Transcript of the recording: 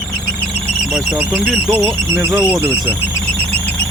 Бачите, автомобіль довго не заводився.